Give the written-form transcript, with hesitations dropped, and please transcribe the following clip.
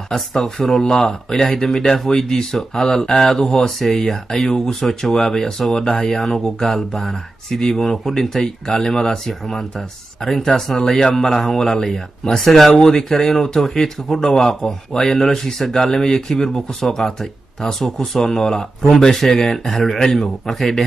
Astakfirullah, oo Ilaahay dembi dhaaf weydiiso. Hadal aada u hooseeya ayuu ugu soo jawaabay, isagoo dhahaya: "Anugu gaal baanahay." Sidii buuna ku dhintay gaalnimadaasi, xumaantaas. Arrintaasna la yaab ma lahan, walaalayaal. Ma isagaa awoodi kara inuu tawxiidka ku dhawaaqo? Waayo, noloshiisa gaalnimo iyo kibir buu kusoo qaatay, taasuu kusoo noolaa. Run bay sheegeen ahlulcilmigu markay.